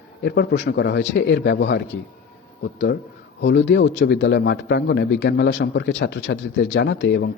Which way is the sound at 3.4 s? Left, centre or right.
Left.